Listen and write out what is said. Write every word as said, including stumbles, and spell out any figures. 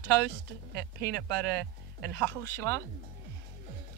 Toast, peanut butter, and hagelslag.